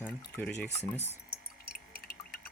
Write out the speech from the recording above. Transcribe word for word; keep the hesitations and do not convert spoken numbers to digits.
Göreceksiniz.